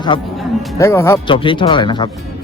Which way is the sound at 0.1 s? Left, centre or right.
Centre.